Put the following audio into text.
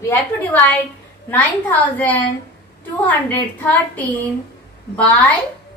We have to divide 9213 by